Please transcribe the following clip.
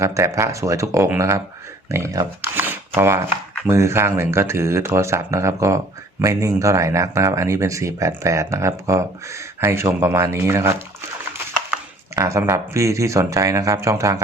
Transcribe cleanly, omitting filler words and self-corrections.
ครับ แต่พระสวยทุกองค์นะครับนี่ครับ เพราะว่ามือข้างหนึ่งก็ถือโทรศัพท์นะครับ ก็ไม่นิ่งเท่าไหร่นักนะครับ อันนี้เป็น 488 นะครับ ก็ให้ชมประมาณนี้นะครับ สำหรับพี่ที่สนใจนะครับ ช่องทาง